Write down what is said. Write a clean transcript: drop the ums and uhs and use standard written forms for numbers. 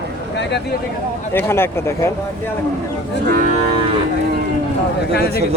এখানে একটা দেখেন।